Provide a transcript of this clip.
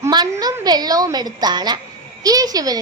മണ്ണും വെള്ളവും എടുത്താണ് ഈ ശിവലിംഗം.